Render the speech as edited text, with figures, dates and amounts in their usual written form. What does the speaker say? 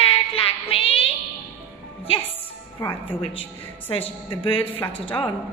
Bird like me? Yes, cried the witch. So the bird fluttered on.